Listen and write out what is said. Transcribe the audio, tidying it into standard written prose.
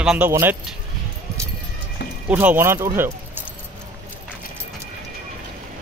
টান দাও, বনেট উঠাও, বনেট উঠাও।